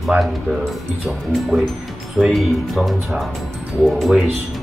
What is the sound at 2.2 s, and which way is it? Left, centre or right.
Speech, centre.